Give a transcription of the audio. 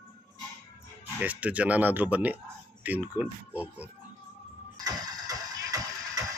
ಎಷ್ಟು ಜನನಾದರೂ ಬನ್ನಿ, ತಿನ್ಕೊಂಡು ಹೋಗ್ಬೋದು.